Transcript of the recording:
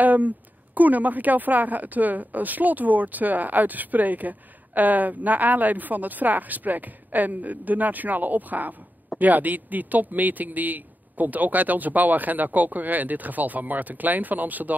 Koene, mag ik jou vragen het slotwoord uit te spreken naar aanleiding van het vraaggesprek en de nationale opgave? Ja, die topmeeting die komt ook uit onze bouwagenda Kokeren, in dit geval van Martin Klein van Amsterdam.